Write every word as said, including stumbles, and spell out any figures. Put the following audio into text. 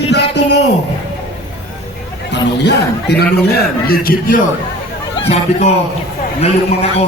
Kandidato mo? Tanong yan, tinanong yan, legit yun. Sabi ko, ngayong mga.